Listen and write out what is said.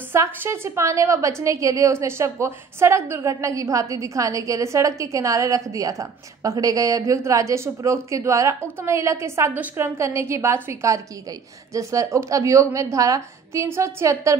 साक्ष्य छिपाने व बचने के लिए उसने शव को सड़क दुर्घटना की भांति दिखाने के लिए सड़क के किनारे रख दिया था। पकड़े गए अभियुक्त राजेश उपरोक्त के द्वारा उक्त महिला के साथ दुष्कर्म करने की बात स्वीकार की गई, जिस पर उक्त अभियोग में धारा 376।